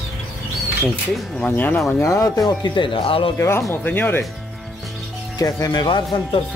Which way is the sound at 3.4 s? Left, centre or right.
Left.